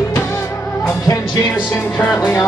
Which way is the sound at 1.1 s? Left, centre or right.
Left.